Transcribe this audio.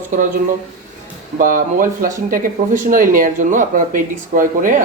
করার জন্য বা মোবাইল ফ্ল্যাশিংটাকে প্রফেশনালি নেওয়ার জন্য আপনারা পেড ডিস্ক ক্রয় করে।